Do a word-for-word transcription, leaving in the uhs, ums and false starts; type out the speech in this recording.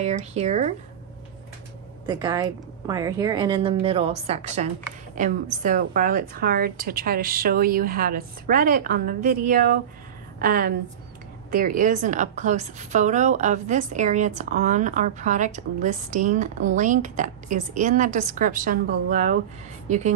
Here, the guide wire here, and in the middle section. And so while it's hard to try to show you how to thread it on the video, um, there is an up-close photo of this area. It's on our product listing link that is in the description below. You can